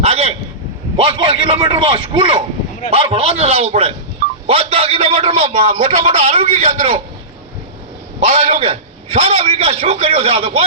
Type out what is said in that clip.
આજે 5-5 કિલોમીટરમાં સ્કૂલો, બહાર ભણવા ન જવું પડે. 5-10 કિલોમીટરમાં મોટા મોટા આરોગ્ય કેન્દ્રો. પાછા શું કે સારો વિકાસ શું કર્યો છે? આ તો કોઈ.